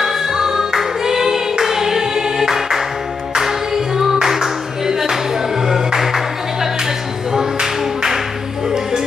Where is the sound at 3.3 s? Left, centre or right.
Centre.